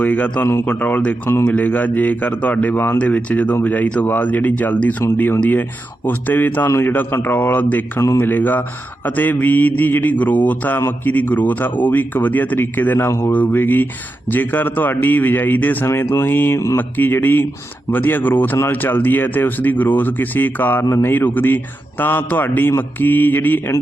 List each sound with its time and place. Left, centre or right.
0.0 s speech: centre; by 13.3 s left
13.3 s speech: left